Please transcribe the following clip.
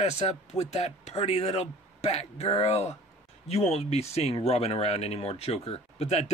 Dress up with that purty little Batgirl. You won't be seeing Robin around anymore, Joker, but that